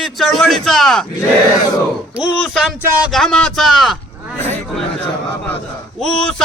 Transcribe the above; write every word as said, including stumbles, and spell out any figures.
चळवळीचा, ऊस आमच्या घामाचा, ऊस.